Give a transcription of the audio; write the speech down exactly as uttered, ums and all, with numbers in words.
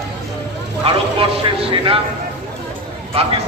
ভারতবর্ষের সেনা পাকিস্তান।